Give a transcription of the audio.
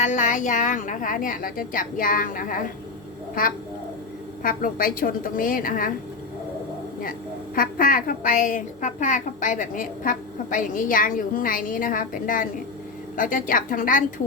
ลายยางนะคะ เนี่ยเราจะจับยางนะคะ พับลงไปชนตรงนี้นะคะ เนี่ยพับผ้าเข้าไป พับผ้าเข้าไปแบบนี้ พับเข้าไปอย่างนี้ยางอยู่ข้างในนี้นะคะ เป็นด้านนี้ เราจะจับทางด้านถู